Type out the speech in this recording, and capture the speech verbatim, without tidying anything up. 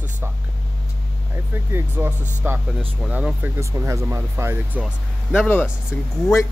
Is stock. I think the exhaust is stock on this one. I don't think this one has a modified exhaust. Nevertheless, it's in great